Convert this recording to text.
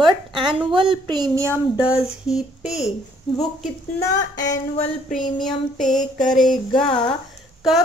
What annual premium does he pay? वो कितना annual premium पे करेगा? कब?